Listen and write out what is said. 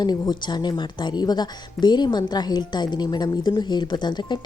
ನೀವು ಉಚ್ಚಾರಣೆ ಮಾಡ್ತಾಯಿರಿ. ಇವಾಗ ಬೇರೆ ಮಂತ್ರ ಹೇಳ್ತಾ ಇದ್ದೀನಿ ಮೇಡಮ್, ಇದನ್ನು ಹೇಳ್ಬೋದಂದರೆ.